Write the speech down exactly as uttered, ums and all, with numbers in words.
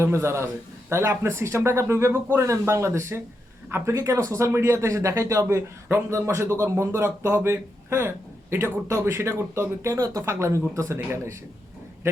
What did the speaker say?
ধর্মে যারা আছে, তাহলে আপনার সিস্টেমটাকে আপনি ওইভাবে করে নেন বাংলাদেশে। আপনাকে কেন সোশ্যাল মিডিয়াতে এসে দেখাইতে হবে রমজান মাসে দোকান বন্ধ রাখতে হবে, হ্যাঁ এটা করতে হবে সেটা করতে হবে? কেন এত ফাগলামি করতেছেন এখানে এসে? এটা?